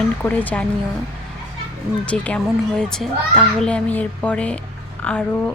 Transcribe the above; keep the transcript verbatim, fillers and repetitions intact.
করে জানিও যে কেমন হয়েছে, তাহলে আমি এরপরে আরও।